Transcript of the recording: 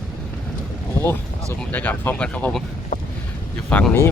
โอ้ชมบรรยากาศพร้อมกันครับผม อยู่ฝั่งนี้